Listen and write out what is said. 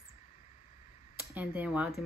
And then while I do